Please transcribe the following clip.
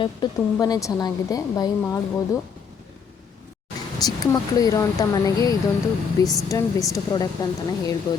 ತುಂಬಾ ಚೆನ್ನಾಗಿದೆ, ಬೈ ಮಾಡ್ಬೋದು. ಚಿಕ್ಕ ಮಕ್ಕಳು ಇರೋವಂಥ ಮನೆಗೆ ಇದೊಂದು best and best product ಅಂತಲೇ ಹೇಳ್ಬೋದು.